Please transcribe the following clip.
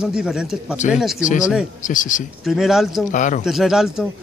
Son diferentes papeles que uno lee. Sí. Primer alto, tercer alto.